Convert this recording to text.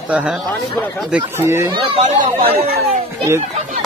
है। देखिए एक।